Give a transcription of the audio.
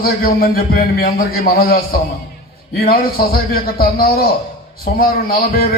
Society ఉందని చెప్పి నేను మీ అందరికీ మనవి చేస్తా ఉన్నాను. ఈనాడు సొసైటీ యొక్క టర్నోవర్ సుమారు 42.